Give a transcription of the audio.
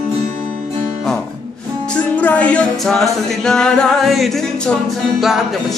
อ๋อ ถึงไรยศถาสตินาใดถึงชนชั้นกลางอย่าไป